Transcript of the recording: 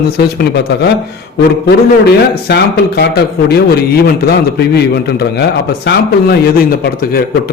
வந்து சர்ச் பண்ணி பார்த்தாக்கா ஒரு பொருளுடைய சாம்பிள் காட்டக்கூடிய ஒரு ஈவெண்ட் தான் அந்த ப்ரிவியூ ஈவெண்ட்ன்றாங்க. அப்போ சாம்பிள்னா எது இந்த படத்துக்கு? ஒரு